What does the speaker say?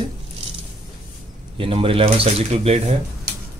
ये number 11 surgical blade है।